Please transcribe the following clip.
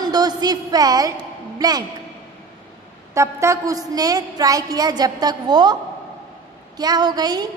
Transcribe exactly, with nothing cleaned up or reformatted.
Though she felt blank, तब तक उसने ट्राई किया जब तक वो क्या हो गई?